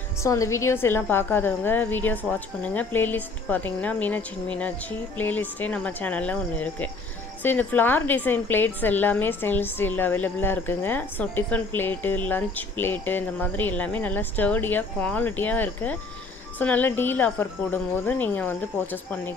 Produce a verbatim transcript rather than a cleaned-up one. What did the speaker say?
So அந்த videos எல்லாம் பார்க்காதவங்க வீடியோஸ் வாட்ச் பண்ணுங்கள். ப்ளேலிஸ்ட் பார்த்தீங்கன்னா மீனாட்சி மீனாட்சி ப்ளேலிஸ்ட்டே நம்ம சேனலில் ஒன்று இருக்குது. ஸோ இந்த flower design plates எல்லாமே ஸ்டெயின்லெஸ் ஸ்டீலில் அவைலபிளாக இருக்குங்க. So tiffin plate, lunch plate இந்த மாதிரி எல்லாமே நல்லா ஸ்டர்டியாக குவாலிட்டியாக இருக்குது. ஸோ நல்ல டீல் ஆஃபர் போடும்போது நீங்கள் வந்து பர்ச்சேஸ் பண்ணி.